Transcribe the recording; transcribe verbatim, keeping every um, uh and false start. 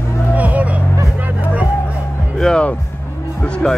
Oh, hold up. He might be really drunk. Yeah, this guy.